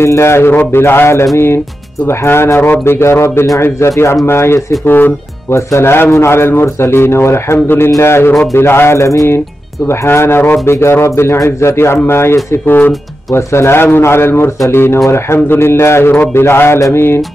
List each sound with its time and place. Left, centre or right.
0.0 s a man's voice: left
5.5 s a man's voice: left
10.6 s a man's voice: left
13.5 s a man's voice: left